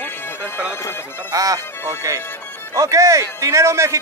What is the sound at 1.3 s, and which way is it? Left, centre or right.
Music, right.